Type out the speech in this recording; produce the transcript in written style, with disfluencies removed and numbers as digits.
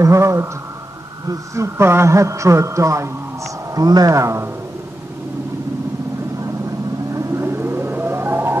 Heard the superheterodynes blare.